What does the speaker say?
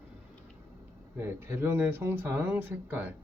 네, 대변의 성상, 색깔.